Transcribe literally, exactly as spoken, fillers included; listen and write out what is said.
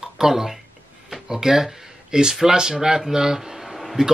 color. Okay, it's flashing right now.